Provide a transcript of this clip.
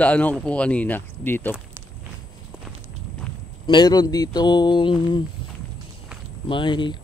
Daanan ko po kanina dito. Mayroon ditong may